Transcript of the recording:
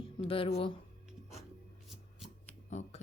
Berło. Ok.